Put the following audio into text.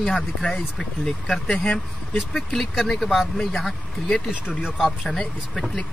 यहाँ दिख रहा है, इस पर क्लिक करते हैं। इस पर क्लिक करने के बाद में यहाँ क्रिएट स्टूडियो का ऑप्शन है, इस पर क्लिक।